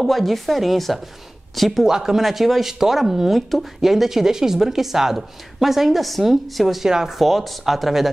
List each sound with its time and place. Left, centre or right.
0.0 s speech: centre
1.9 s speech: centre
2.1 s speech: centre
6.9 s speech: centre
7.2 s speech: centre